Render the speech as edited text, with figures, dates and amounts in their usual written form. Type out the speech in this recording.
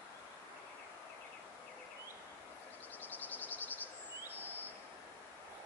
(no speech)